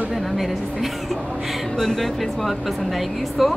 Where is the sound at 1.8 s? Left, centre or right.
Centre.